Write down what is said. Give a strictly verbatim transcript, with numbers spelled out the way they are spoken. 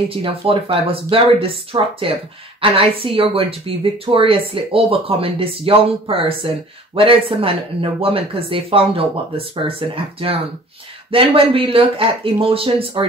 eighteen and forty-five was very destructive. And I see you're going to be victoriously overcoming this young person, whether it's a man and a woman, because they found out what this person have done. Then when we look at emotions or